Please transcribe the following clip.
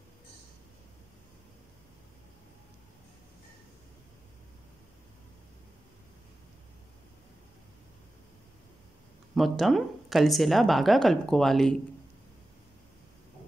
మొత్తం కలిసేలా బాగా కలుపుకోవాలి.